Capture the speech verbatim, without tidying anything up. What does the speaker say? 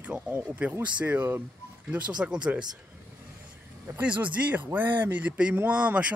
En- en- au Pérou, c'est euh, neuf cent cinquante soles. Après, ils osent dire, ouais, mais ils les payent moins, machin.